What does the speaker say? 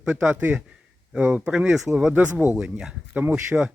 Питати принизливо дозволення, тому що.